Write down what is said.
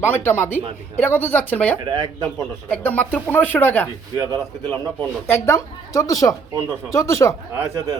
বামেরটা মাদি। মাদি, হ্যাঁ। এটা কত যাচ্ছেন ভাইয়া? এটা একদম 1500 টাকা। একদম মাত্র 1500 টাকা। জি, 2000 আজকে দিলাম না, 1500। একদম 1400। 1500। 1400। আচ্ছা দেন।